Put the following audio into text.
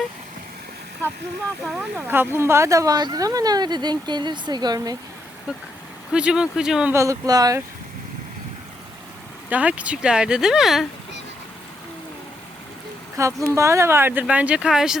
Kaplumbağa falan da var. Kaplumbağa da vardır ama nerede denk gelirse görmek. Bak kocaman kocaman balıklar. Daha küçüklerde değil mi? Kaplumbağa da vardır. Bence karşı.